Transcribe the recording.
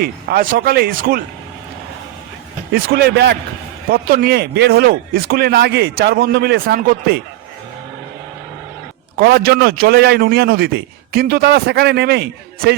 আজ সকালে স্কুলের ব্যাগ পত্র নিয়ে বের হলেও স্কুলে না গিয়ে চার বন্ধু মিলে স্নান করার জন্য চলে যায় নুনিয়া নদীতে। কিন্তু তারা সেখানে নেমেই সেই।